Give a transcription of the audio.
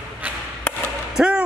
2.